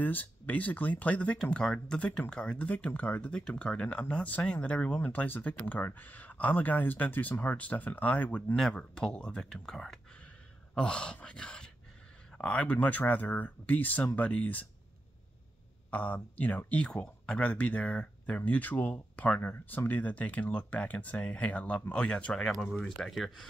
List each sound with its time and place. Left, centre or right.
0.0 s speech: left
15.9 s speech: left; by 23.4 s centre